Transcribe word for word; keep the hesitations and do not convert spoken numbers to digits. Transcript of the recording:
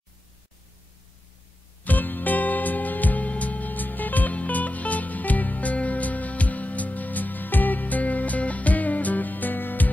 (no speech)